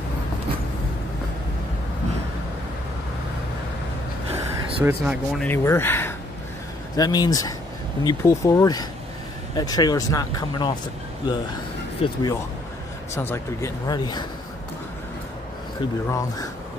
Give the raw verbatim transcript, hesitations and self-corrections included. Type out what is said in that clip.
So it's not going anywhere. That means when you pull forward, that trailer's not coming off the, the fifth wheel. Sounds like they're getting ready. Could be wrong.